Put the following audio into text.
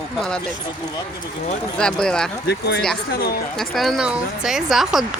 Молодець. Забила. Děkuji, Цвях. Nashledanou. Nashledanou. Цей заход.